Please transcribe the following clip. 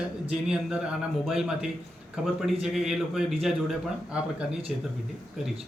જેની અંદર આના મોબાઈલમાંથી ખબર પડી છે કે એ લોકોએ બીજા જોડે પણ આ પ્રકારની છેતરપિંડી કરી છે.